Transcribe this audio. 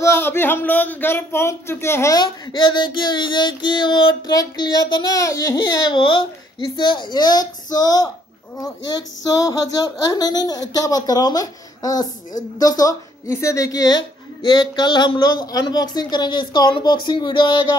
तो अभी हम लोग घर पहुंच चुके हैं। ये देखिए विजय की वो ट्रक लिया था ना, यही है वो। इसे 100,000, नहीं नहीं नहीं, क्या बात कर रहा हूँ मैं। दोस्तों इसे देखिए, ये कल हम लोग अनबॉक्सिंग करेंगे, इसका अनबॉक्सिंग वीडियो आएगा।